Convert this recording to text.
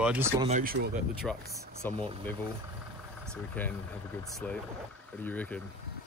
I just want to make sure that the truck's somewhat level so we can have a good sleep. What do you reckon?